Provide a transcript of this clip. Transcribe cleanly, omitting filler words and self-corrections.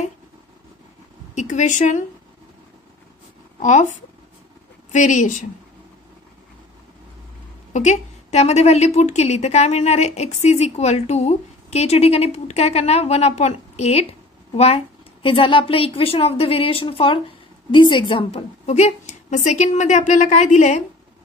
Equation of variation, okay. त्यामध्ये value put केली तर काय मिळणार आहे? X is equal to केच्या ठिकाणी पुट काय करणार? 1 upon 8 y. हे झालं आपलं equation of the variation for this example, okay. मग सेकंडमध्ये आपल्याला काय दिलंय?